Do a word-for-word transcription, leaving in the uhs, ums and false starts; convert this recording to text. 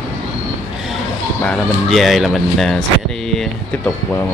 Và là mình về là mình sẽ đi tiếp tục.